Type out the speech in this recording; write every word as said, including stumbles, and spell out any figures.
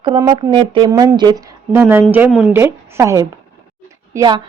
आक्रमक नेते म्हणजेच धनंजय मुंडे साहेब. या.